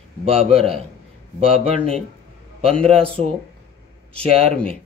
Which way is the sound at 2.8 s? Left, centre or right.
Right.